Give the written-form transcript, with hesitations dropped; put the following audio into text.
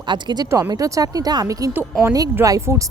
আজকে যে টমেটো চাটনিটা আমি কিন্তু অনেক ড্রাই ফ্রুটস।